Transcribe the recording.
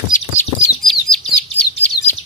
(no speech)